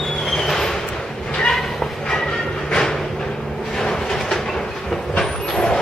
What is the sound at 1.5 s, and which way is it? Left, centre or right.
Train, centre.